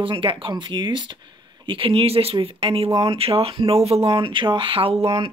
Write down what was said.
Doesn't get confused. You can use this with any launcher, Nova Launcher, HAL Launcher.